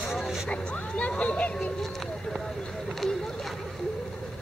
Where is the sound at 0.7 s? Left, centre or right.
Left.